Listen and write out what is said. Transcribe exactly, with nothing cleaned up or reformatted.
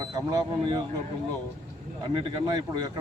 కమలాపురం నియోజకవర్గంలో అన్నిటికన్నా ఇప్పుడు ఎక్కడ.